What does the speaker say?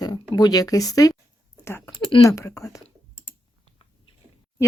Будь-який стиль. Так, наприклад.